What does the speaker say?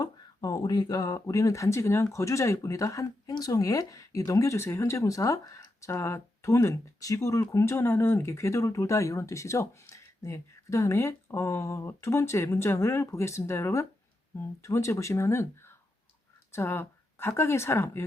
우리는 단지 그냥 거주자일 뿐이다. 한 행성에. 이 넘겨주세요. 현재 분사. 자, 도는 지구를 공전하는 이게 궤도를 돌다 이런 뜻이죠. 네. 그 다음에 두 번째 문장을 보겠습니다, 여러분. 두 번째 보시면은 자, 각각의 사람.